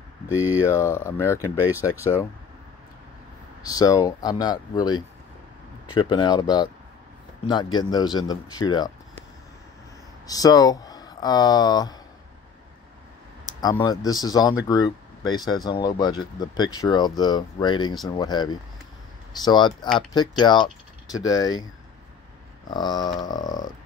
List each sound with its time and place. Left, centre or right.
0.4 s speech: centre
0.7 s speech: centre
3.6 s speech: centre
10.2 s speech: centre
13.6 s speech: centre
22.7 s speech: centre